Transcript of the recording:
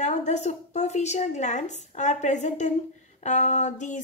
Now the superficial glands are present in these.